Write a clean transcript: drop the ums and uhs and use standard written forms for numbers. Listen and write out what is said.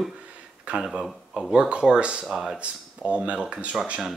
Kind of a workhorse. It's all metal construction.